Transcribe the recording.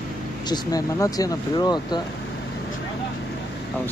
Че сме еманация на природата, а в